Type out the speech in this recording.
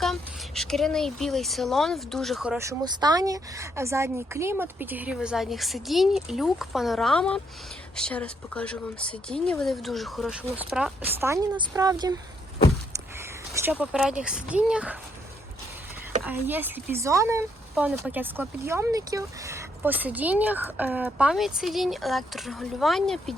Шкіряний білий салон в дуже хорошому стані, задній клімат, підігріви задніх сидінь, люк, панорама. Ще раз покажу вам сидіння, вони в дуже хорошому стані насправді. Що по передніх сидіннях? Є сліпі зони, повний пакет склопідйомників, по сидіннях, пам'ять сидінь, електрорегулювання,